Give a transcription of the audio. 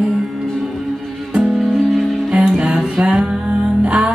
And I found